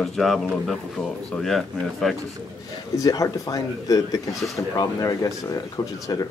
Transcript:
Job a little difficult. So yeah, I mean, it affects us. Is it hard to find the consistent problem there? I guess Coach had said